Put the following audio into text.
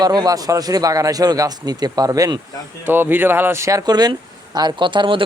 পারবো বা সরাসরি বাগান এসেও গাছ নিতে পারবেন। তো ভিডিও ভালো শেয়ার করবেন। আর কথার মধ্যে।